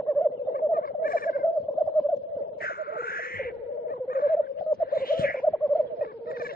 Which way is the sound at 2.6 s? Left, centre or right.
Left.